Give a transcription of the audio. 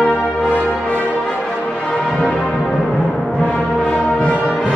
(no speech)